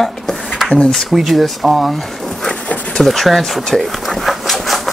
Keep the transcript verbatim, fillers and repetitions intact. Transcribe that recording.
And then squeegee this on to the transfer tape.